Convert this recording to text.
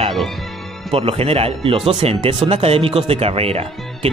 Por lo general, los docentes son académicos de carrera, que